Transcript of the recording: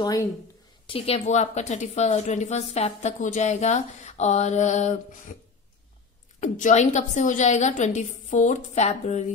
Join, ठीक है, वो आपका 21 फेब तक हो जाएगा। और ज्वाइन कब से हो जाएगा? 24 फरवरी।